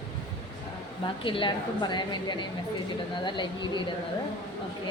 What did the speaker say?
ബാക്കി എല്ലായിടത്തും പറയാൻ വേണ്ടിയാണ് ഈ മെസ്സേജ് ഇടുന്നത്, അല്ല വീഡിയോ ഇടുന്നത്. ഓക്കെ.